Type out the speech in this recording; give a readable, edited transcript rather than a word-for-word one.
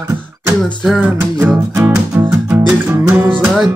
Feelings turn me up. If you moves like